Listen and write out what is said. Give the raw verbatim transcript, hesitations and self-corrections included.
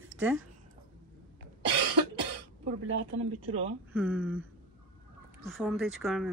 De. Purpulata'nın bir türü o. Hmm. Bu formda hiç görmemiştim.